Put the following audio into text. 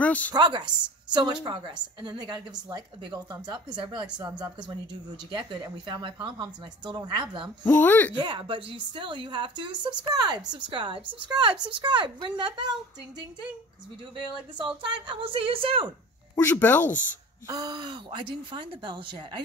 Progress. So much progress. And then they got to give us like a big old thumbs up because everybody likes thumbs up because when you do good, you get good. And we found my pom-poms and I still don't have them. What? Yeah, but you have to subscribe, subscribe, subscribe, subscribe. Ring that bell. Ding, ding, ding. Because we do a video like this all the time and we'll see you soon. Where's your bells? Oh, I didn't find the bells yet.